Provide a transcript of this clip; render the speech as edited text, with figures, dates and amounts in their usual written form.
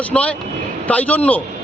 নয়। তাই জন্য।